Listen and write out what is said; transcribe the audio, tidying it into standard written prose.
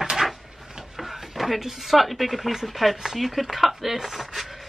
Okay, just a slightly bigger piece of paper, so you could cut this.